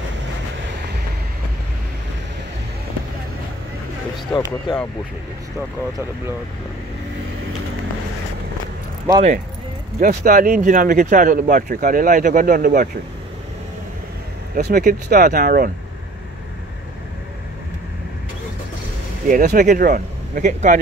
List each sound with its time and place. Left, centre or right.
4.3 s speech: centre
9.9 s speech: right
14.5 s speech: right
19.2 s speech: right